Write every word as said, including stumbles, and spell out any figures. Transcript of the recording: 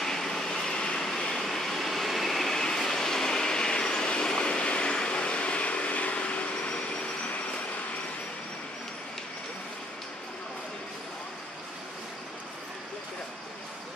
(no speech)